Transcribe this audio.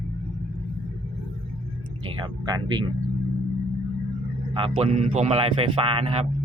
นี่ครับการวิ่ง บนพวงมาลัยไฟฟ้านะครับ